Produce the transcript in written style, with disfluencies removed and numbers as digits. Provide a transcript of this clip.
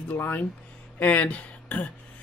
The line, and.